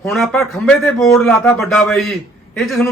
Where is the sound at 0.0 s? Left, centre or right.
Centre.